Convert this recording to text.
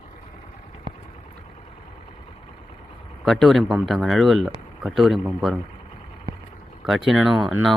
கட்டவரியம் பாம்பு தாங்க, நழுவல்ல கட்டவரியம் பாம்பு பாருங்கள். கட்சி நானும் அண்ணா.